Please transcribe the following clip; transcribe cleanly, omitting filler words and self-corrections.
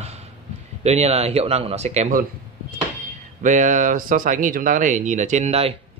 Đương nhiên là hiệu năng của nó sẽ kém hơn. Về so sánh thì chúng ta có thể nhìn ở trên đây.